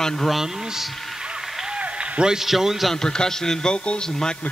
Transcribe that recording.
On drums, Royce Jones on percussion and vocals, and Mike.